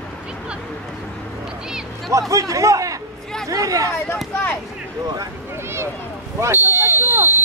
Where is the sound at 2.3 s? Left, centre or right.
Right.